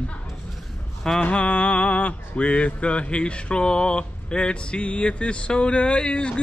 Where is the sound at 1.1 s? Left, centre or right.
Left.